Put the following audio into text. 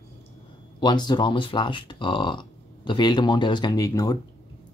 Once the ROM is flashed, the failed to mount errors can be ignored.